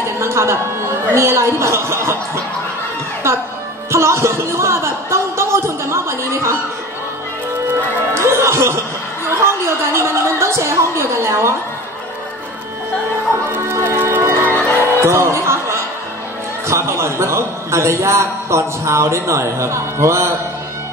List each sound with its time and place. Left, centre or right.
0.2 s a man's voice: right
3.9 s a sound: right
8.1 s music: right
9.3 s speech: right
13.5 s music: right
15.0 s a sound: right
16.6 s a man's voice: right